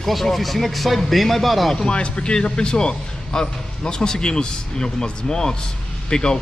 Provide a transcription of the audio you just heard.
Encosta na oficina que sai bem mais barato. Muito mais, porque já pensou, nós conseguimos em algumas das motos pegar o